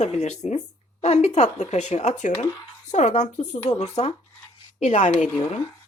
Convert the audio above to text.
Atabilirsiniz. Ben bir tatlı kaşığı atıyorum. Sonradan tuzsuz olursa ilave ediyorum.